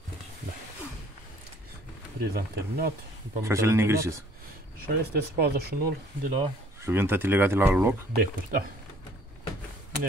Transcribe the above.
Da. Priza am terminat. Și așa negreșit. Și este fază și nul de la... Și vin toate legate la loc? Becuri, da.